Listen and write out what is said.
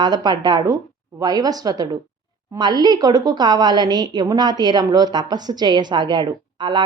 బాధపడ్డాడు వైవస్వతుడు. మళ్ళీ కొడుకు కావాలని యమునా తీరంలో తపస్సు చేయసాగాడు. అలా.